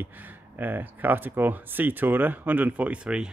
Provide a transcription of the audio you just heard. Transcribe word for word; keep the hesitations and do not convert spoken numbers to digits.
Uh, Cartico Sea Tourer, hundred forty-three.